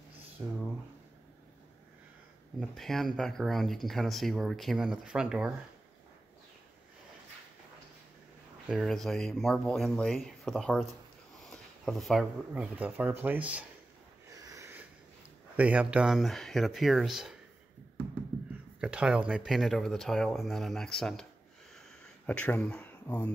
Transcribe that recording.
So I'm going to pan back around. You can kind of see where we came in at the front door. There is a marble inlay for the hearth of the fireplace. They have done, it appears, a tile, and they painted over the tile and then an accent, a trim on.